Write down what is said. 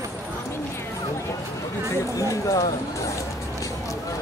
여기 되게 분위기가.